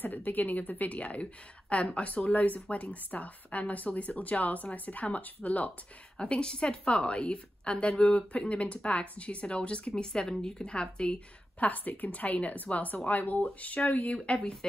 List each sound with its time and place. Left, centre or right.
0.0 s a woman's voice: left
11.6 s a woman's voice: left; by 14.7 s centre